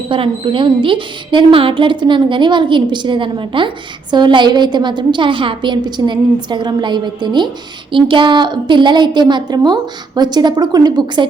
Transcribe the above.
అంటూనే ఉంది. నేను మాట్లాడుతున్నాను కానీ వాళ్ళకి వినిపించలేదు అనమాట. సో లైవ్ అయితే మాత్రం చాలా హ్యాపీ అనిపించిందండి ఇన్స్టాగ్రామ్ లైవ్ అయితేని. ఇంకా పిల్లలైతే మాత్రము వచ్చేటప్పుడు కొన్ని బుక్స్ అయితే.